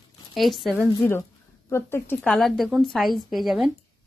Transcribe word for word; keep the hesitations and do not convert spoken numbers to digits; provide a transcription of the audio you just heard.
Eight seven zero. প্রত্যেকটি colour দেখুন, size পেয়ে যাবেন।